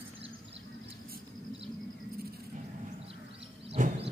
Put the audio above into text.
(no speech)